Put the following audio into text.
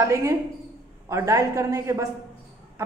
डालेंगे और डायल करने के बस।